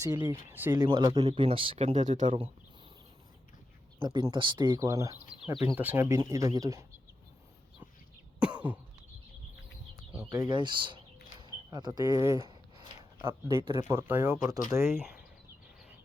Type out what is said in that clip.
Sili, sili mo ala Pilipinas. Kanda ti tarong. Napintas ti kuana. Napintas nga bin-i dagitoy. Okay guys. Ato ti update report tayo for today.